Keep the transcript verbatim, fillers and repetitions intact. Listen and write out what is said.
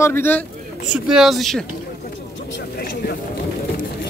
Var bir de süt beyaz dişi.